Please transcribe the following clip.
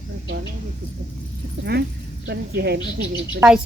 เพิ่นขอลง YouTube เพิ่นสิให้เพิ่นสิเพิ่น